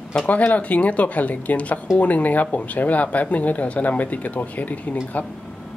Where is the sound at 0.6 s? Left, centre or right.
Left.